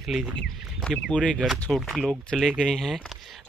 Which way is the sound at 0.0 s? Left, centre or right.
Centre.